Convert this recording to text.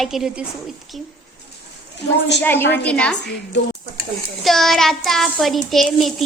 केली होती. सो इतकी मस्त झाली होती ना. तर आता आपण इथे मेथी.